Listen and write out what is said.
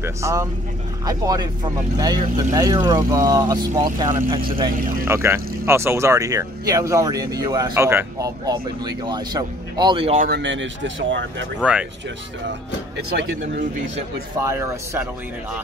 This? I bought it from the mayor of a small town in Pennsylvania. Okay. Oh, so it was already here? Yeah, it was already in the U.S. Okay. All been legalized. So all the armament is disarmed. Everything is just, it's like in the movies, it would fire acetylene and